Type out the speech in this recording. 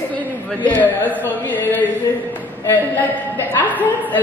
To anybody. Yeah, as for me, like the accent.